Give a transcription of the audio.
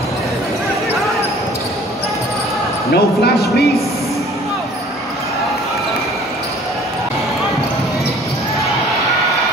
No flash, please.